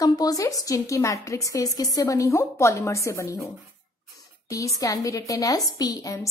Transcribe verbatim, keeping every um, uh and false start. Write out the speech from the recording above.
Composites जिनकी matrix phase किससे बनी हो, पॉलीमर से बनी हो। These can be written as P M.